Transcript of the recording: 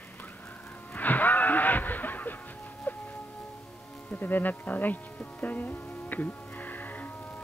鶴瓶の顔が引きつっております。